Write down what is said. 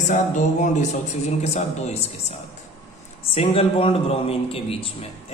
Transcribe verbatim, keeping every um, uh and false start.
साथ, दो बॉन्ड इस ऑक्सीजन के साथ, दो इसके साथ, single bond bromine के बीच में।